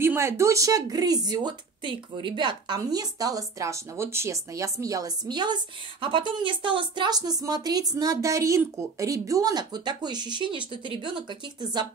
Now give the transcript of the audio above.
Любимая дочь грызет тыкву. Ребят, а мне стало страшно, вот честно, я смеялась, смеялась, а потом мне стало страшно смотреть на Даринку. Ребенок, вот такое ощущение, что это ребенок каких-то